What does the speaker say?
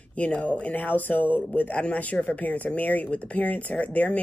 You know, in the household with, I'm not sure if her parents are married, with the parents, they're